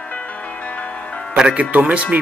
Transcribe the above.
Para que tomes mi